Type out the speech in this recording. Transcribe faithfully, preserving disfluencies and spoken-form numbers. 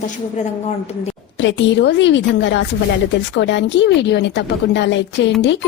శుభప్రదంగా ఉంటుంది. ప్రతిరోజు ఈ విధంగా రాశి ఫలాలు తెలుసుకోవడానికి వీడియోని తప్పకుండా లైక్ చేయండి.